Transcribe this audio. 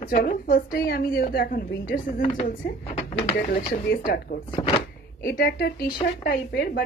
চলো, ফার্স্টেই আমি যেহেতু এখন উইন্টার সিজন চলছে, উইন্টার কালেকশন দিয়ে স্টার্ট করছি। এটা একটা টি শার্ট টাইপের, বাট।